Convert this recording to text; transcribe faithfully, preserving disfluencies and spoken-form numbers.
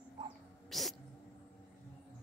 Psst.